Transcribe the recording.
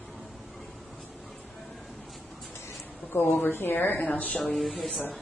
We'll go over here and I'll show you. Here's a